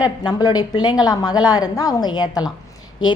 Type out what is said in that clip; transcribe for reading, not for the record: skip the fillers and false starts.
நம்மளுடைய பிள்ளைங்களா மகளாக இருந்தால் அவங்க ஏற்றலாம்.